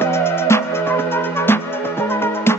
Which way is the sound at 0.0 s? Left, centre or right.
Left.